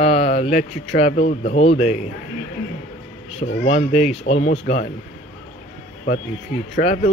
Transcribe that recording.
Let you travel the whole day. So one day is almost gone. But if you travel